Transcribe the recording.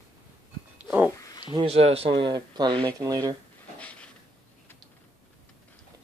Oh, here's something I plan on making later.